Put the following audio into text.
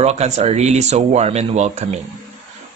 Moroccans are really so warm and welcoming.